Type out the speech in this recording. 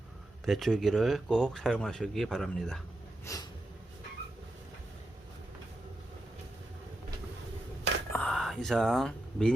배출기를 꼭 사용하시기 바랍니다. 이상.